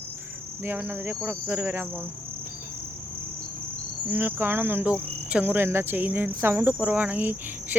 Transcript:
അവൻ അതിലെ കൂടെ കയറി വരാൻ പോകുന്നു. നിങ്ങൾ കാണുന്നുണ്ടോ ചങ്കുറു എന്താ ചെയ്യുന്നത്? സൗണ്ട് കുറവാണെങ്കിൽ.